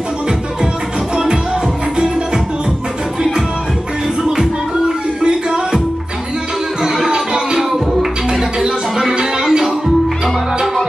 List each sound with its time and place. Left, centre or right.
4.4 s music: right
6.8 s music: centre
8.3 s music: right